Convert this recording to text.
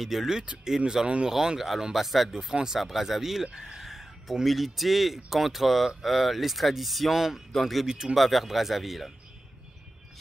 De lutte et nous allons nous rendre à l'ambassade de France à Brazzaville pour militer contre l'extradition d'André Bitoumba vers Brazzaville.